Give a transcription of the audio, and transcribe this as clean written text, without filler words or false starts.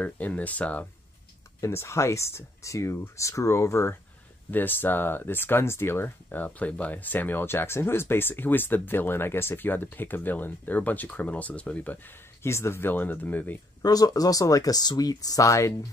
In this heist to screw over this guns dealer, played by Samuel L. Jackson, who is the villain, I guess, if you had to pick a villain. There are a bunch of criminals in this movie, but he's the villain of the movie. There is also like a sweet side